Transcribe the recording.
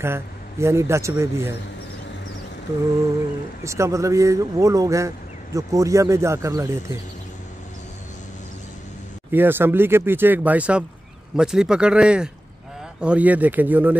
है, यानी डच में भी है। तो इसका मतलब ये वो लोग हैं जो कोरिया में जाकर लड़े थे। ये असेंबली के पीछे एक भाई साहब मछली पकड़ रहे हैं और ये देखें जी, उन्होंने।